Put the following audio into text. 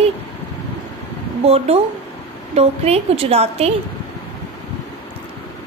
Bodo, Dogri, Gujarati.